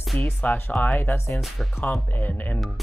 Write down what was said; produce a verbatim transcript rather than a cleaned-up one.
C slash I, that stands for comp in, and